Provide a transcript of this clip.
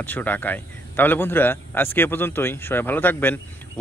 টাকায়। তাহলে বন্ধুরা আজকে এ পর্যন্তই, সবাই ভালো থাকবেন।